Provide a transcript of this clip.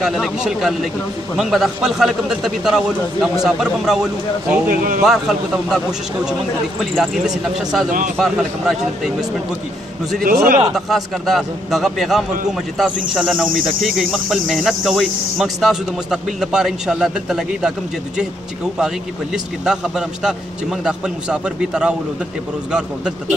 کاله لګي، 20 کاله لګي. موږ به د خپل خلک هم دلته بیرته راولو، دا مسافر به هم راولو او بار خلکو ته هم دا کوشش کوو چې موږ د خپل علاقې داسې نقشه سازه کړو چې بار خلک هم راشي دلته انویسټمنټ وکړي. نو زه دې مسافرو ته خاص کر دا دغه پیغام ورکوم چې تاسو انشاءالله نا امیده کېږئ مه، خپل محنت کوئ. موږ ستاسو د مستقبل لپاره انشاءالله دلته لګي دا کوم جدوجهد چې کوو، په هغې کې په لیست کې دا خبره هم شته چې موږ دا خپل مسافر بیرته راولو، دلته یې په روزګار کړو، دلته.